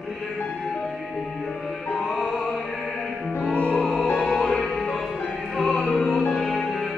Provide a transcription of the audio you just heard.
Riempirti di regali, poi ti offriranno.